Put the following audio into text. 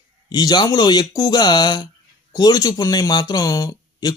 ఈ జాములో ఎక్కువగా కోడి చూపు ఉన్నాయి మాత్రం.